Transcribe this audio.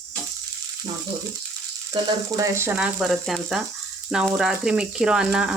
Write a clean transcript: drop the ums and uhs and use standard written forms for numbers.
ನೋಡ್ಬೋದು, ಕಲರ್ ಕೂಡ ಎಷ್ಟು ಚೆನ್ನಾಗಿ ಬರುತ್ತೆ ಅಂತ. ನಾವು ರಾತ್ರಿ ಮಿಕ್ಕಿರೋ ಅನ್ನ.